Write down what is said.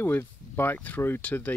We've biked through to the